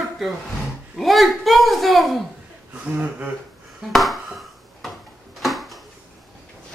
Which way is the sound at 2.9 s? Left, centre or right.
Right.